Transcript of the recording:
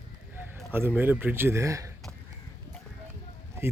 ಅದು ಮೇಲೆ ಬ್ರಿಡ್ಜ್ ಇದೆ.